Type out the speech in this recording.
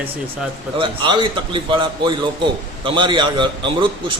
7 25. હવે આવી તકલીફવાળા કોઈ લોકો તમારી આગળ અમૃત પુષ્પ.